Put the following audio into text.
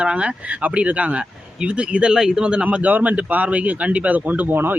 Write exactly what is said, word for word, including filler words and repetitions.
அப்படி இருக்காங்க. இது இதெல்லாம் இது வந்து நம்ம கவர்மெண்ட் பார்வைக்கு கண்டிப்பாக அதை கொண்டு போகணும்.